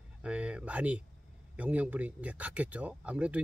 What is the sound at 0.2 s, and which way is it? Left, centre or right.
Speech, centre.